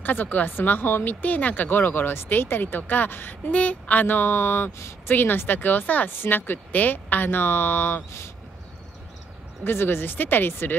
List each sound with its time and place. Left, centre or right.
0.0 s speech: left
1.2 s speech: left
3.5 s speech: left
9.7 s speech: left